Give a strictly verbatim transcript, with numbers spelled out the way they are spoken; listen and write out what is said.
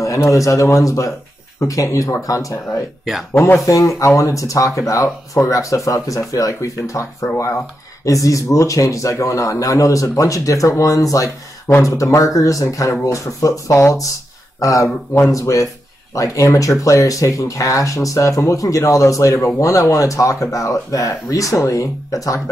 I know there's other ones, but who can't use more content, right? Yeah. One more thing I wanted to talk about before we wrap stuff up, because I feel like we've been talking for a while, is these rule changes that are going on. Now, I know there's a bunch of different ones, like ones with the markers and kind of rules for foot faults, uh, ones with like amateur players taking cash and stuff, and we can get all those later. But one I want to talk about that recently got talked about.